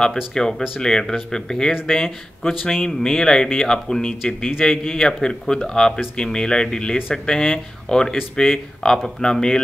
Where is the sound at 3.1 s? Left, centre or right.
Centre.